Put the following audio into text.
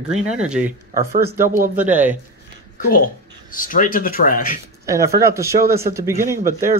Green Energy, our first double of the day. Cool. Straight to the trash. And I forgot to show this at the beginning, but there's